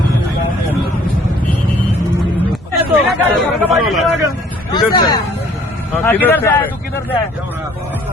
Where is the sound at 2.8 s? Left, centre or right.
Centre.